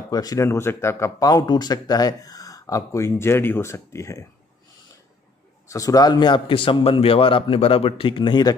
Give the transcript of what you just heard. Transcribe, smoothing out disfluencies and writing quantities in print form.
आपको एक्सीडेंट हो सकता है, आपका पाँव टूट सकता है, आपको इंजरी हो सकती है। ससुराल में आपके संबंध व्यवहार आपने बराबर ठीक नहीं रखे।